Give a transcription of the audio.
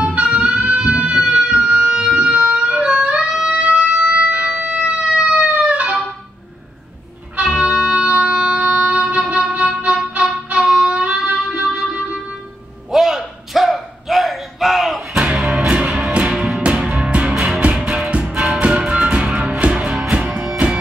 1, 2, 3, 4.